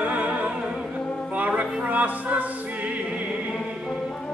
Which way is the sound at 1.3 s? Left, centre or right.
Right.